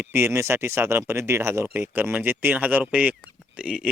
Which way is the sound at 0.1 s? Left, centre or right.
Right.